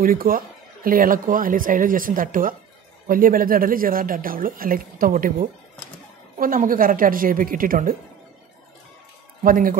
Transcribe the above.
കുലുക്കുക, അല്ലെങ്കിൽ ഇളക്കുക, അല്ലെങ്കിൽ സൈഡിൽ ജസ്റ്റ് തട്ടുക. വലിയ ബലത്തിൽ തട്ടൽ ചെറുതായിട്ട് തട്ടാവുള്ളൂ, അല്ലെങ്കിൽ മൊത്തം പൊട്ടിപ്പോവും. അപ്പോൾ നമുക്ക് കറക്റ്റായിട്ട് ഷേപ്പ് കിട്ടിയിട്ടുണ്ട്. അപ്പോൾ നിങ്ങൾക്ക്.